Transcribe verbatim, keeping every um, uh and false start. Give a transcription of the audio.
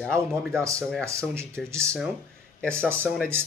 O nome da ação é ação de interdição. Essa ação ela é